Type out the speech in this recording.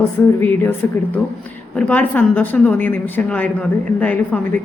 ഒരു വീഡിയോസൊക്കെ എടുത്തു. ഒരുപാട് സന്തോഷം തോന്നിയ നിമിഷങ്ങളായിരുന്നു അത്. എന്തായാലും ഫമിത.